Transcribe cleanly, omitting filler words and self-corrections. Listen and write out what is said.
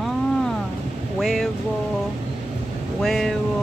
Ah, huevo, huevo.